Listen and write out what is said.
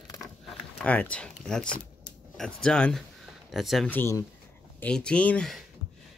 Alright, that's done. That's 17, 18.